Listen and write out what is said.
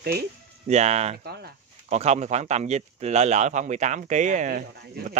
Ký. Dạ. Có là còn không thì khoảng tầm lỡ lỡ khoảng 18 kg.